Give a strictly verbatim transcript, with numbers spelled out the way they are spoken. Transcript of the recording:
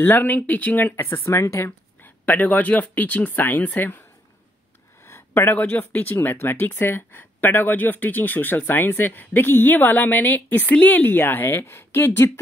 Learning teaching and assessment है, pedagogy of teaching science है, pedagogy of teaching mathematics है, pedagogy of teaching social science है। देखिए ये वाला मैंने इसलिए लिया है कि जितने।